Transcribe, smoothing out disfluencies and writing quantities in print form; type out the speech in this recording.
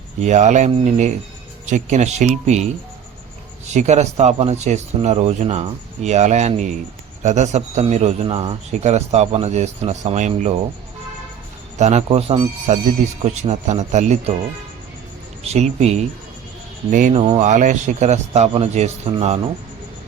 ఈ ఆలయంని చెక్కిన శిల్పి శిఖర స్థాపన చేస్తున్న రోజున, ఈ ఆలయాన్ని రథసప్తమి రోజున శిఖర స్థాపన చేస్తున్న సమయంలో తన కోసం సద్ది తీసుకొచ్చిన తన తల్లితో శిల్పి, నేను ఆలయ శిఖర స్థాపన చేస్తున్నాను.